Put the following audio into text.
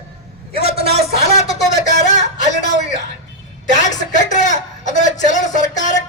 ಇವತ್ತು ನಾವು ಸಾಲ ತಗೋಬೇಕಾರ ಅಲ್ಲಿ ನಾವು ಟ್ಯಾಕ್ಸ್ ಕಟ್ರೆ ಅಂದ್ರೆ ಚಲನ ಸರ್ಕಾರ.